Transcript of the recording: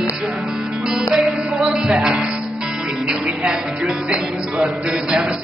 We were begging for the past. We knew we had the good things, but there was never.